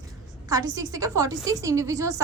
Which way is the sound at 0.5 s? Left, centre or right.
Centre.